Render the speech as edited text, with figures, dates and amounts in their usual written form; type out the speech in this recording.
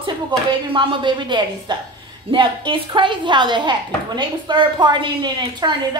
Typical baby mama, baby daddy stuff. Now, it's crazy how that happens. When they was third partying and then turned it